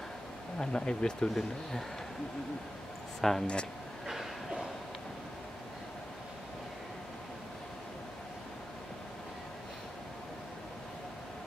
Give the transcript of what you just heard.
Anak IB student. Sanger.